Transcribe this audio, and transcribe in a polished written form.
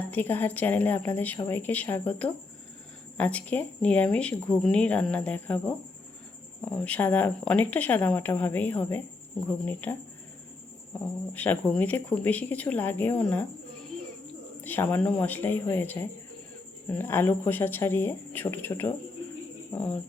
সাত্ত্বিক আহার চ্যানেলে আপনাদের সবাইকে স্বাগত। আজকে নিরামিষ ঘুগনি রান্না দেখাবো। সাদা, অনেকটা সাদামাটাভাবেই হবে ঘুগনিটা। ঘুগনিতে খুব বেশি কিছু লাগেও না, সামান্য মশলাই হয়ে যায়। আলু খোসা ছাড়িয়ে ছোট ছোট।